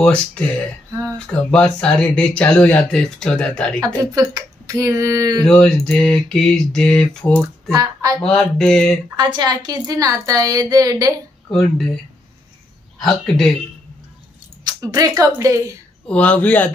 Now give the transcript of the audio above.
Post day. हाँ। उसके बाद सारे डे चालू हो जाते हैं 14 तारीख तक। फिर Rose day, kiss day, folk day, March day. अच्छा, किस दिन आता है ये डे? कौन डे? हक day. Breakup day. वह भी आता।